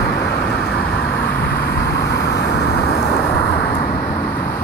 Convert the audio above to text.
(no speech)